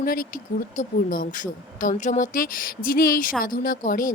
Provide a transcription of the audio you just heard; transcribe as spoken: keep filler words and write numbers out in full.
একটি গুরুত্বপূর্ণ অংশ। তন্ত্রমতে যিনি এই সাধনা করেন।